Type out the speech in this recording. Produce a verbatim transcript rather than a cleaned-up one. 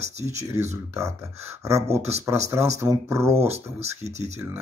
Достичь результата. Работа с пространством просто восхитительна.